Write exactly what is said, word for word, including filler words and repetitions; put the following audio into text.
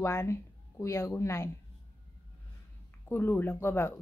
One kuya ku-nine. Kulula ngoba.